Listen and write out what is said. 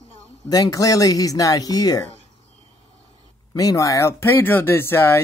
No. Then clearly he's not here. Meanwhile, Pedro decides